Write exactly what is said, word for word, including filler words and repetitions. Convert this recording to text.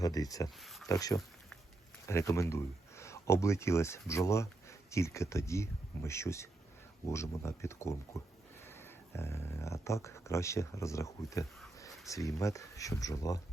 Годиться. Так що рекомендую. Облетілась бджола, тільки тоді ми щось ложимо на підкормку. Е, А так краще розрахуйте свій мед, щоб бджола.